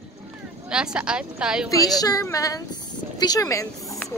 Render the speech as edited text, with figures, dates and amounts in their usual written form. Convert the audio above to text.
Nasaan tayo ngayon? Fisherman's.